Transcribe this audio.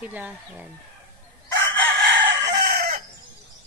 Sila. Ayan.